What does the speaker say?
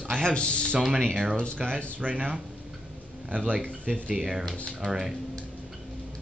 I have so many arrows, guys, right now. I have like 50 arrows. All right.